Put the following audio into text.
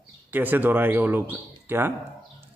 कैसे दोहराएगा वो लोग क्या?